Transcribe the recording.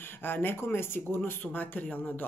Nekome je sigurnost su materijalna